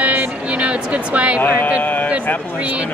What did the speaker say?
You know, it's a good swipe or a good read.